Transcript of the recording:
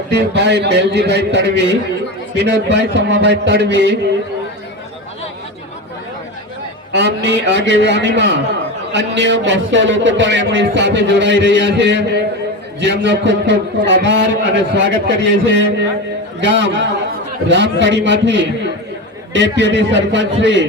જગદીશભાઈ મેલજીભાઈ તડવી, વિનોદભાઈ સોમાભાઈ તડવી, આમની આગેવાનીમાં અન્ય 200 લોકો પણ એમની સાથે જોડાઈ રહ્યા છે, જેમનો ખૂબ ખૂબ આભાર અને સ્વાગત કરીએ છીએ. ગામ રામકડીમાંથી ડેપ્યુટી સરપંચ શ્રી.